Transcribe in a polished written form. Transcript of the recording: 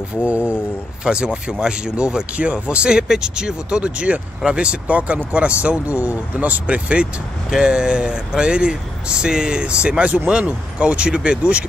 Eu vou fazer uma filmagem de novo aqui, ó. Vou ser repetitivo todo dia para ver se toca no coração do nosso prefeito, que é para ele ser mais humano com o Otílio Beduschi.